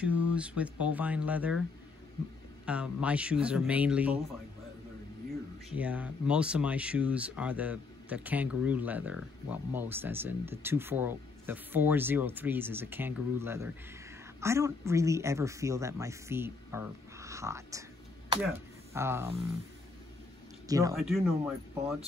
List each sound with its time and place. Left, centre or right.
0.3 s speech: centre
2.6 s speech: centre
5.8 s speech: centre
20.6 s speech: centre
20.9 s speech: centre